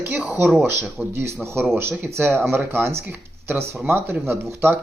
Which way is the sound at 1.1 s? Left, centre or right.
Right.